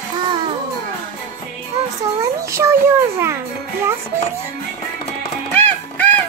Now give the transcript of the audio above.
Oh, so let me show you around. Yeah, sweetie?